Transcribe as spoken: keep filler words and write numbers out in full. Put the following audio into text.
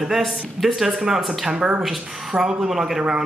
This. This does come out in September, which is probably when I'll get around.